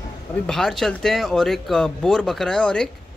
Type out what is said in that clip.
अभी बाहर चलते हैं और एक बोर बकरा है और एक।